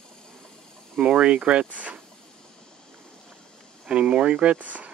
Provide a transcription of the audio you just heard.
More egrets. Any more egrets?